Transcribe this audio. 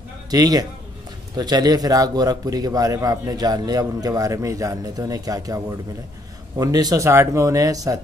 ठीक है, तो चलिए फिराक गोरखपुरी के बारे में आपने जान लिया, अब उनके बारे में ही जान लेते हैं उन्हें क्या क्या अवार्ड मिले। 1960 में उन्हें।